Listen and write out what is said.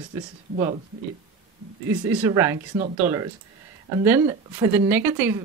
This, well, it's a rank, it's not dollars. And then for the negative